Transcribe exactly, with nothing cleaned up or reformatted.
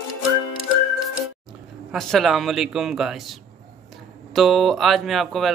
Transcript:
अस्सलाम वालेकुम गाइस, तो आज मैं आपको।